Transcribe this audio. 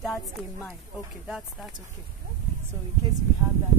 That in mind. Okay, that's okay. So in case we have that.